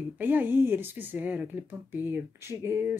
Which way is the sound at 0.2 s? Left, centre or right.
Right.